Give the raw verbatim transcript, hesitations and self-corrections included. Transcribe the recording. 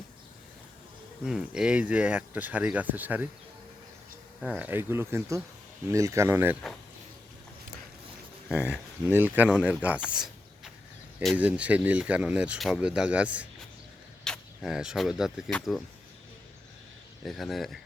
হুম, এই যে একটা সারি গাছের সারি, হ্যাঁ, এইগুলো কিন্তু নীলকাননের, হ্যাঁ, নীলকাননের গাছ। এই যে সেই নীলকাননের সবেদা গাছ, হ্যাঁ, সবেদাতে কিন্তু এখানে।